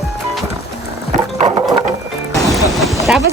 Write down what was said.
Tapos.